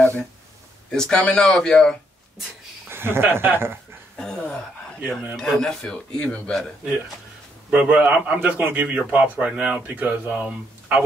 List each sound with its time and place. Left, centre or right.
0.0 s a sound: left
0.9 s speech: centre
2.9 s speech: right
4.2 s speech: centre
7.7 s speech: centre
10.3 s speech: centre